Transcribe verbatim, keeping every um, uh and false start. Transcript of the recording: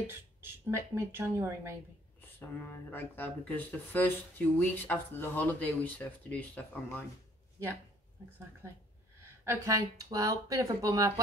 Mid, mid January maybe. Somewhere like that, because the first two weeks after the holiday we still have to do stuff online. Yeah, exactly. Okay, well, bit of a bummer, but.